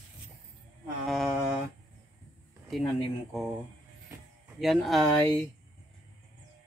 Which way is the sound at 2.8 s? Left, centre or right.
Centre.